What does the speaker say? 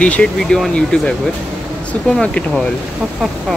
Cliched video on YouTube ever. Supermarket haul.